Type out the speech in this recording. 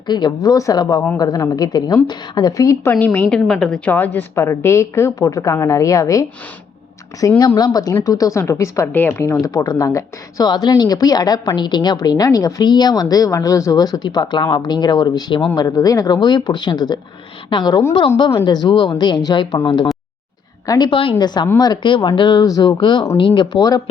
எவ்வளோ செலவாகுங்கிறது நமக்கே தெரியும். அந்த ஃபீட் பண்ணி மெயின்டைன் பண்ணுறது சார்ஜஸ் பர் டேக்கு போட்டிருக்காங்க நிறையாவே. சிங்கம்லாம் பார்த்தீங்கன்னா 2000 rupees per day அப்படின்னு வந்து போட்டிருந்தாங்க. ஸோ அதில் நீங்கள் போய் அடாப்ட் பண்ணிக்கிட்டீங்க அப்படின்னா நீங்கள் ஃப்ரீயாக வந்து வண்டலூர் ஜூவை சுற்றி பார்க்கலாம் அப்படிங்கிற ஒரு விஷயமும் இருந்தது. எனக்கு ரொம்பவே பிடிச்சிருந்தது. நாங்கள் ரொம்ப ரொம்ப இந்த ஜூவை வந்து என்ஜாய் பண்ணோம். கண்டிப்பாக இந்த சம்மருக்கு வண்டலூர் ஜூவுக்கு நீங்கள் போகிற.